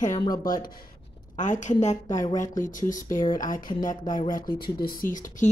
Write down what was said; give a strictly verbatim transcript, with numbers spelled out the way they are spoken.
Camera, but I connect directly to spirit. I connect directly to deceased people.